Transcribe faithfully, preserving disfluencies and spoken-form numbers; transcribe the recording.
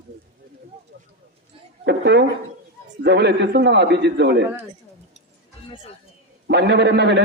पप्पू जवळे, तिचं नाव अभिजित जवळे. मान्यवरांना विनंती.